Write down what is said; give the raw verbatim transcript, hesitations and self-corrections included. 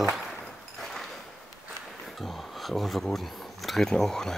So, Rauchen verboten. Treten auch. Nein.